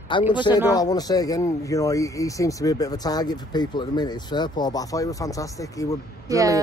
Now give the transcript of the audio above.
I'm going to say though, I want to say again, you know, he seems to be a bit of a target for people at the minute, it's Firpo, but I thought he was fantastic. He was brilliant.